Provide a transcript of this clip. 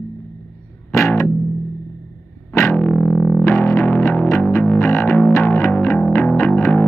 (no speech)